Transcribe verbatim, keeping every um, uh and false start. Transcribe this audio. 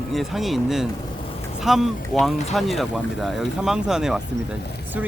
상이 있는 삼왕산이라고 합니다. 여기 삼왕산에 왔습니다.